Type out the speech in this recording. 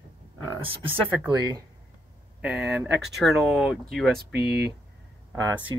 Specifically, an external USB CD